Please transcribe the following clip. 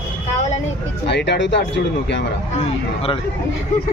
కావాలని ఇప్పించి. ఇటు అడుగుతా, అటు చూడు నువ్వు కెమెరా. రెడీ.